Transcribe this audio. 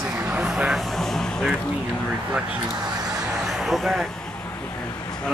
Back. There's me in the reflection. Go back. Okay.